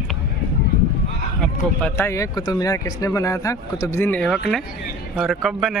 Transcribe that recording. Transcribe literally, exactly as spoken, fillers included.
आपको पता ही है कुतुब मीनार किसने बनाया था, कुतुबुद्दीन ऐबक ने। और कब बनाया?